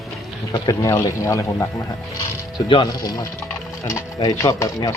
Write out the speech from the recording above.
นี่ก็เป็นแนวเหล็กแนวอะไรของหนักนะฮะ สุดยอดนะครับผมว่า ท่านใดชอบแบบแนว